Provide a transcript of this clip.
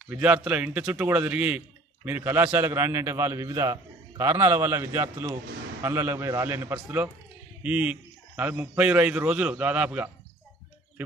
విద్యార్థుల ఇంటి చుట్టూ కూడా తిరిగి మీరు కళాశాలకు రాండి అంటే వాళ్ళు వివిధ కారణాల వల్ల విద్యార్థులు పనులలో పోయి రాలేని పరిస్థితిలో ఈ 35 రోజులు దాదాపుగా.